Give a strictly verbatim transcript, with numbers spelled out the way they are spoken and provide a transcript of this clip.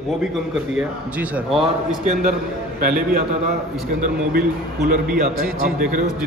वो भी कम कर दिया है। जी सर। और इसके अंदर पहले भी आता था, इसके अंदर मोबिल कूलर भी आता है। आप देख रहे हो।